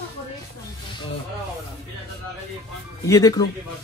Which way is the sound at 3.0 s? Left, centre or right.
Centre.